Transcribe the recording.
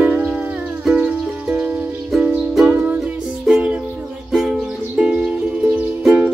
On this day, I feel like you and me.